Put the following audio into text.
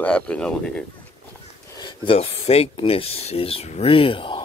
Happened over here. The fakeness is real.